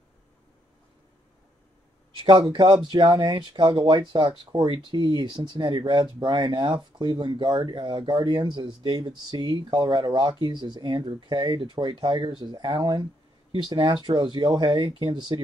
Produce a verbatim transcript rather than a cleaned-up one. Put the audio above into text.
Chicago Cubs, John A. Chicago White Sox, Corey T. Cincinnati Reds, Brian F. Cleveland Guard, uh, Guardians is David C. Colorado Rockies is Andrew K. Detroit Tigers is Alan. Houston Astros, Yohei. Kansas City